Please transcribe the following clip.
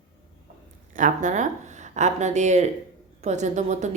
আপনারা আপনাদের পছন্দ মতো।